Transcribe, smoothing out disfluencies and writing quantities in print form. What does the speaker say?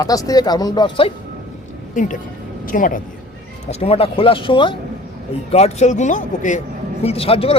বাতাস থেকে carbon dioxide intact হয় স্টোমাটা দিয়ে। আর স্টোমাটা খোলার সময় ওই গার্ড সেলগুলো ওকে খুলতে সাহায্য করে।